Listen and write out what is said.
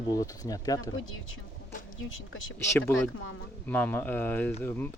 Було цуценят? П'ятеро? Або дівчинку, бо дівчинка ще була така, Ще була як мама. Мама.